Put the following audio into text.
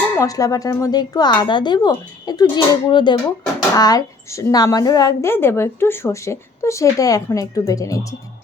মশলা butter মধ্যে একটু আদা দেবো, একটু জিরে গুঁড়ো দেবো, আর নামানোর আগ দিয়ে দেবো একটু সর্ষে। তো সেটাই এখন একটু বেটে নিচ্ছি।